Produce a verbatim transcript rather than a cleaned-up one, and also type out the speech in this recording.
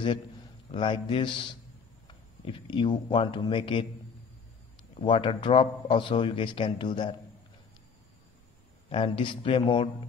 It like this. If you want to make it water drop also, you guys can do that. And display mode.